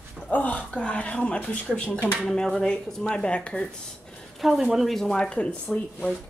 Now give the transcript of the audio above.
Oh God, I hope my prescription comes in the mail today because my back hurts. It's probably one reason why I couldn't sleep. Like,